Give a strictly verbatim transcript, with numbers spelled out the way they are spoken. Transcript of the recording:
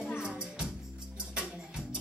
だけじゃ生きていけない。